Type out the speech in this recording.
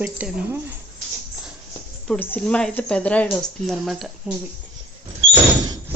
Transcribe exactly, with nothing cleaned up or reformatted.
పెట్టాను. ఇప్పుడు సినిమా అయితే పెదరాయుడు వస్తుందన్నమాట మూవీ.